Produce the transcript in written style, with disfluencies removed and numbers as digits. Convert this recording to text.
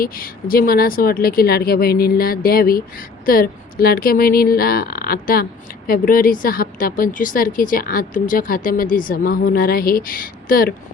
जे मला असं वाटलं की लाडक्या बहिणींना द्यावी. तर लाडक्या बहिणींना आता फेब्रुवारीचा हप्ता 25 तारखेच्या आत तुमच्या खात्यामध्ये जमा होणार आहे. तर.